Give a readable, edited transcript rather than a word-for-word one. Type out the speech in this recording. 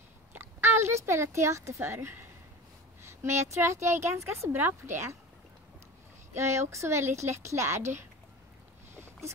Jag har aldrig spelat teater förr. Men jag tror att jag är ganska så bra på det. Jag är också väldigt lättlärd. Det